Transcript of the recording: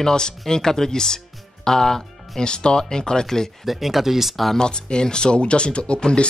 Us ink cartridges are installed incorrectly. The ink cartridges are not in, so we just need to open this.